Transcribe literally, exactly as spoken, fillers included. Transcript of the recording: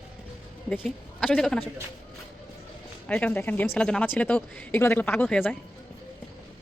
দেখি, আসো যে ওখানে আসো। আর এখানে দেখেন গেমস খেলার জন্য, আমার ছেলে তো এগুলো দেখলে পাগল হয়ে যায়।